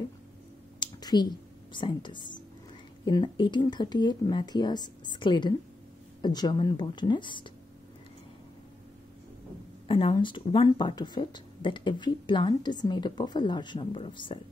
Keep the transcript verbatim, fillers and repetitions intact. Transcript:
Three scientists. In eighteen thirty-eight, Matthias Schleiden, a German botanist, announced one part of it, that every plant is made up of a large number of cells.